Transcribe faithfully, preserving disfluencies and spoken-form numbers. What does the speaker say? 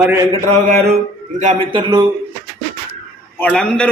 మరి వెంకట్రావు గారు, ఇంకా మిత్రులు వాళ్ళందరూ.